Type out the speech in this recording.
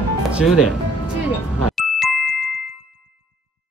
中で。中で。はい。